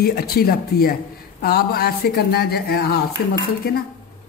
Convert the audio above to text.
अच्छी लगती है। आप ऐसे करना है हाथ से मसल के ना।